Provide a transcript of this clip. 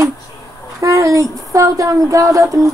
And he fell down and got up and